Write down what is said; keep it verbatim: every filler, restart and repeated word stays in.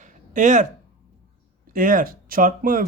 Eğer eğer çarpma